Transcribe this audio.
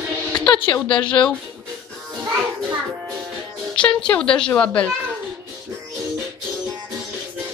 Kto cię uderzył? Belka. Czym cię uderzyła belka?